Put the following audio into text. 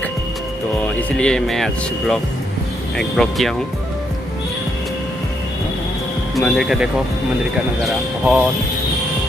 तो इसलिए मैं आज एक ब्लॉग किया हूँ। मंदिर का देखो, मंदिर का नज़ारा बहुत।